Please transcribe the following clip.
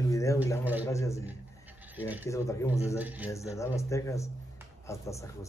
El video y le damos las gracias y aquí se lo trajimos desde Dallas, Texas hasta San José.